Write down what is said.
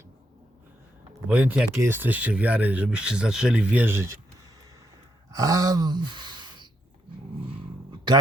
Obojętnie jakie jesteście wiary, żebyście zaczęli wierzyć. A